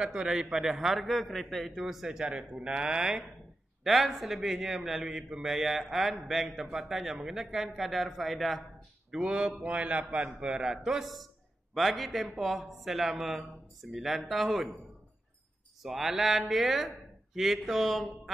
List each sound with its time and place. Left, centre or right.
0.0 s a man's voice: centre
3.8 s a man's voice: centre
9.1 s a man's voice: centre
10.8 s a man's voice: centre
15.8 s a man's voice: centre